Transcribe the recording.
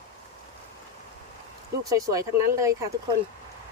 ลูกสวยๆทั้งนั้นเลยค่ะทุกคน